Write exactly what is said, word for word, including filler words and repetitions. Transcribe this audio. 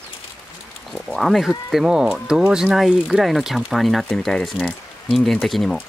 こう雨降っても動じないぐらいのキャンパーになってみたいですね。人間的にも。